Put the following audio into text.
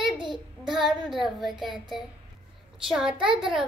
धन द्रव्य कहते हैं। चौथा द्रव्य।